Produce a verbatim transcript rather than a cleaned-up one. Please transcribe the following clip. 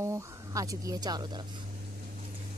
आ चुकी है चारों तरफ।